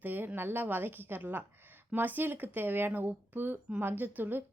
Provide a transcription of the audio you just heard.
நல்லா வதக்கிக்கிறலாம். மசியலுக்கு தேவையான உப்பு, மஞ்சத்தூள்.